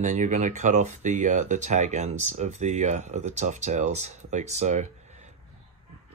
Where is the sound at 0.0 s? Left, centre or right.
Centre.